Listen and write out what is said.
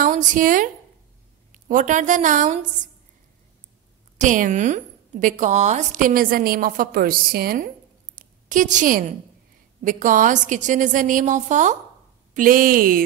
Nouns here. What are the nouns? Tim, because Tim is the name of a person. Kitchen, because kitchen is the name of a place.